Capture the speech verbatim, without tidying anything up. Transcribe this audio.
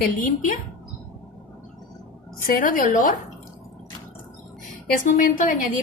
Limpia, cero de olor. Es momento de añadir.